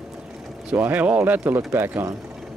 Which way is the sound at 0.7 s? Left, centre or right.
Right.